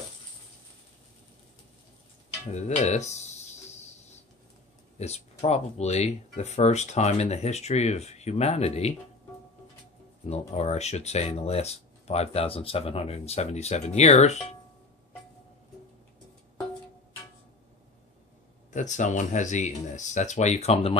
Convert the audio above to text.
This is probably the first time in the history of humanity, or I should say in the last 5,777 years, that someone has eaten this. That's why you come to my